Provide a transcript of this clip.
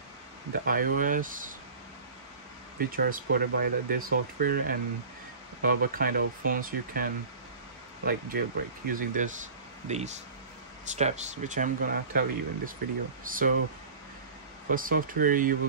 The iOS, which are supported by this software, and what kind of phones you can like jailbreak using these steps, which I'm gonna tell you in this video. So first software you will